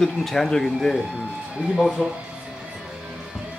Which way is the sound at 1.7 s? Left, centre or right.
Centre.